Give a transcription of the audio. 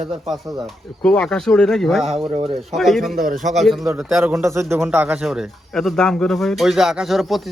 5000। খুব আকাশে ওড়ে নাকি ভাই? হ্যাঁ, ওরে ওরে সকাল সন্ধ্যা ওরে, সকাল সন্ধ্যা ওরে, 13 ঘন্টা 14 ঘন্টা আকাশে ওরে। এত দাম কেন ভাই? ওই যে আকাশে ওরে।